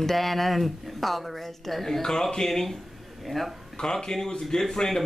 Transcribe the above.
Dana and all the rest of it. And Carl Kinney. Yep. Carl Kinney was a good friend of